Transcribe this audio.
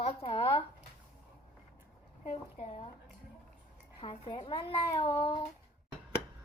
와서 해볼게요. 다시 만나요.